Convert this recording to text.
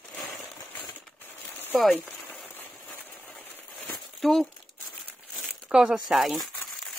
Poi, tu cosa sai?